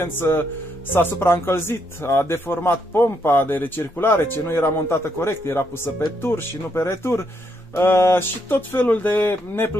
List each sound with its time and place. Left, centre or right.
0.0 s speech: left